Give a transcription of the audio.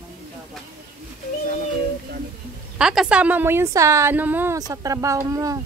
Ah, kasama mo yun sa ano mo, sa trabaho mo.